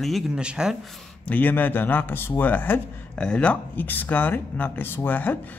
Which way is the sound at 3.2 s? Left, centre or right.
Centre.